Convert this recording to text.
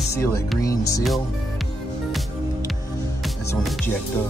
Seal, that green seal. That's the one that's jacked up.